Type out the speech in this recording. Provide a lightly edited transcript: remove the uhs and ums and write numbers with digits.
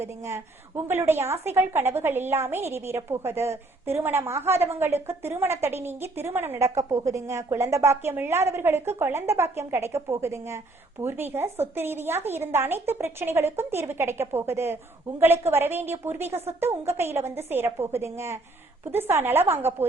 போகுதுங்க. உங்களுடைய ஆசைகள் கனவுகள் எல்லாமே நிறைவேற போகுது. திருமணம் ஆகாதவங்களுக்கு திருமண தடை நீங்கி திருமணம் நடக்க போகுதுங்க. குழந்தை பாக்கியம் இல்லாதவர்களுக்கு குழந்தை பாக்கியம் கிடைக்க போகுதுங்க. பூர்வீக சொத்து ரீதியாக இருந்த அனைத்து பிரச்சனைகளுக்கும் தீர்வு கிடைக்க போகுது. உங்களுக்கு வரவேண்டிய பூர்வீக சொத்து உங்க கையில வந்து சேரப்போகுதுங்க. புதுசா நிலம் வாங்க.